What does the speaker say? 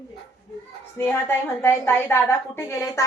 स्नेहाताई म्हणताय, ताई दादा कुठे गेले?